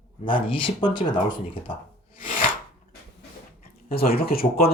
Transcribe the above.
한 20번쯤에 나올 수는 있겠다. 그래서 이렇게 조건을